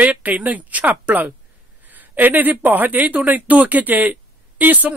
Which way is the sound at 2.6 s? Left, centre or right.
Right.